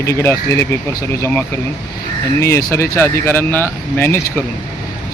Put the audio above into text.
तिकडे असलेले पेपर सर्व जमा करून त्यांनी SRAच्या अधिकाऱ्यांना मॅनेज करून.